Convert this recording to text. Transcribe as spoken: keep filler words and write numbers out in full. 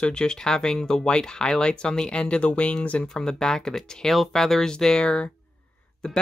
So just having the white highlights on the end of the wings and from the back of the tail feathers there. The